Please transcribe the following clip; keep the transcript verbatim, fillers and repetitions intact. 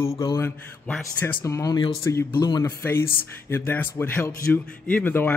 Google and watch testimonials till you blue in the face if that's what helps you, even though I